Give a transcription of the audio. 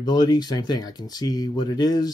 Ability, same thing. I can see what it is.